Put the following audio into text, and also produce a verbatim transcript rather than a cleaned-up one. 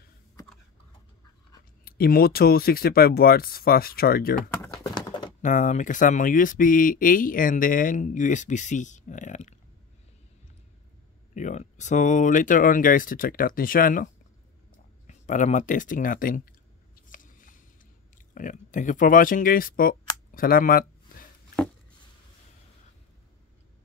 Immotor sixty-five watts fast charger na may kasamang U S B A and then U S B C. Ayan. Yun. So later on guys, to check natin siya, no? Para ma-testing natin. Ayun. Thank you for watching guys po. Salamat.